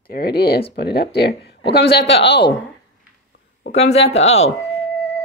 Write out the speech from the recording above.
There it is. Put it up there. What comes after O? What comes after O?